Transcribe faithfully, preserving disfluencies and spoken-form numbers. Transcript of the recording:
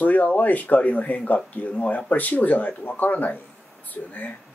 そういう淡い光の変化っていうのはやっぱり白じゃないとわからないんですよね。